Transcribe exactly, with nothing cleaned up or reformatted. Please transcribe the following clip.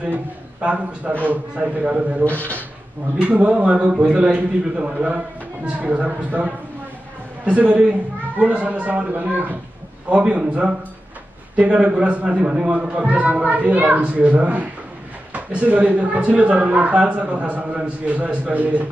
चाहिँ पाको पुस्ताको साहित्यकार त्यहाँको बित्नुभयो। उहाँको भुइँतलाई इतिवृत्त भनेर निस्केको छ पुस्तक। त्यसै गरी पूर्ण सन्देश समाधि भन्ने कवि हुनुहुन्छ, टेका र गुराँसमाथि भन्ने उहाँको कविता सङ्ग्रह केही निस्केको छ। यसै गरी त्यो पछिल्लो चरणमा ताल्चा कथा सङ्ग्रह निस्केको छ। यसको अहिले।